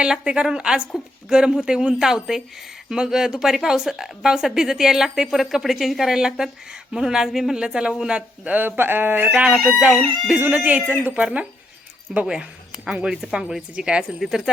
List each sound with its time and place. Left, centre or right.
0.0 s a woman's voice: centre
8.4 s speech: right
9.3 s a woman's voice: right
9.6 s a woman's voice: centre
10.5 s speech: right
11.1 s a woman's voice: right
12.2 s a woman's voice: centre
14.2 s a woman's voice: centre